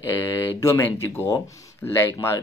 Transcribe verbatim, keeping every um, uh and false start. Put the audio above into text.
e domaine ji goo, like ma.